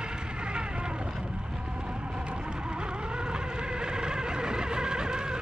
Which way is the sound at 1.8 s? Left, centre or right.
Right.